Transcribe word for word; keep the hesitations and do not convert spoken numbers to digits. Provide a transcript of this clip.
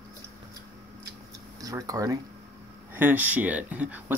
Is it recording? Shit. What's